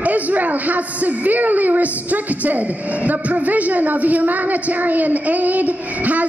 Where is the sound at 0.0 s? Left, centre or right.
Right.